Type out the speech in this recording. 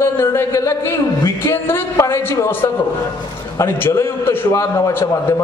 निर्णय केला की विकेंद्रित पाण्याची व्यवस्था करू आणि जलयुक्त शिवार नावाच्या माध्यमातून.